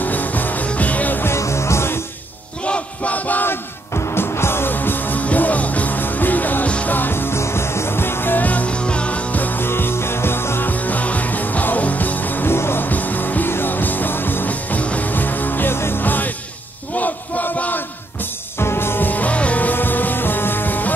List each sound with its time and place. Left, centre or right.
0.0 s music: left
1.2 s music: left
2.6 s battle cry: left
3.4 s music: left
4.7 s music: left
8.5 s music: left
9.7 s music: left
10.7 s music: left
12.5 s music: left
12.8 s music: left
16.9 s battle cry: left
18.6 s music: left